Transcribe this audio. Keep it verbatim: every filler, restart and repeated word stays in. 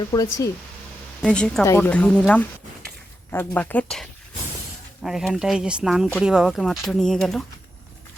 করেছি। এই যে কাপড় ধুয়ে নিলাম এক বাকেট, আর এখানটায় এই যে স্নান করিয়ে বাবাকে মাত্র নিয়ে গেল।